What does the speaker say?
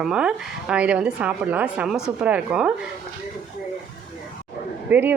இதை வந்து சாப்பிடலாம். செம்ம சூப்பராக இருக்கும். பெரிய.